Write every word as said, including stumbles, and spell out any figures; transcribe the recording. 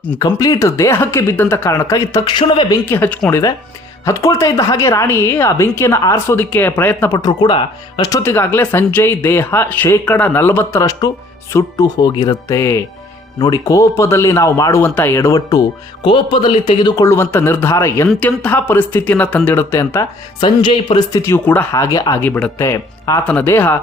Complete ದೇಹಕ್ಕೆ ಬಿದ್ದಂಥ ಕಾರಣಕ್ಕಾಗಿ ತಕ್ಷಣವೇ ಬೆಂಕಿ ಹಚ್ಕೊಂಡಿದೆ. ಹತ್ಕೊಳ್ತಾ ಇದ್ದ ಹಾಗೆ ರಾಣಿ ಆ ಬೆಂಕಿಯನ್ನು ಆರಿಸೋದಕ್ಕೆ ಪ್ರಯತ್ನ ಪಟ್ಟರು ಕೂಡ ಅಷ್ಟೊತ್ತಿಗಾಗಲೇ ಸಂಜಯ್ ದೇಹ ಶೇಕಡ ನಲವತ್ತರಷ್ಟು ಸುಟ್ಟು ಹೋಗಿರುತ್ತೆ. ನೋಡಿ, ಕೋಪದಲ್ಲಿ ನಾವು ಮಾಡುವಂಥ ಎಡವಟ್ಟು, ಕೋಪದಲ್ಲಿ ತೆಗೆದುಕೊಳ್ಳುವಂಥ ನಿರ್ಧಾರ ಎಂತೆಂತಹ ಪರಿಸ್ಥಿತಿಯನ್ನು ತಂದಿಡುತ್ತೆ ಅಂತ. ಸಂಜಯ್ ಪರಿಸ್ಥಿತಿಯು ಕೂಡ ಹಾಗೆ ಆಗಿಬಿಡುತ್ತೆ. ಆತನ ದೇಹ.